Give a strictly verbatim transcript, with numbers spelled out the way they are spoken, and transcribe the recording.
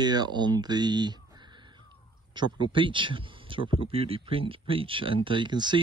Here on the tropical peach, Tropical Beauty peach, and uh, you can see.